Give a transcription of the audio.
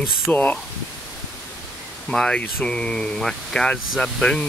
Só mais uma casa.